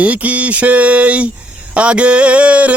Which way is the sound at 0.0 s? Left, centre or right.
Right.